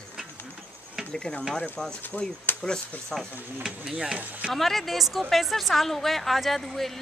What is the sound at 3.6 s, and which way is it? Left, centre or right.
Speech, centre.